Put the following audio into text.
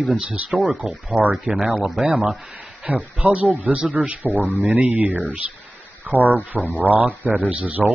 Historical Park in Alabama have puzzled visitors for many years. Carved from rock that is as old